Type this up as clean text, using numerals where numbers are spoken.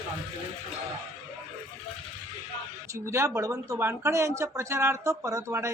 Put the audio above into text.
उद्या बळवंत वानखडे यांच्या प्रचारार्थ परतवाडा.